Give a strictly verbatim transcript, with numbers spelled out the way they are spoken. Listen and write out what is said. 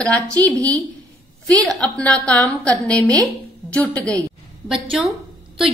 प्राची भी फिर अपना काम करने में जुट गई। बच्चों, तो।